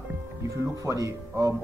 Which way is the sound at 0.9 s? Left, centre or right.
Right.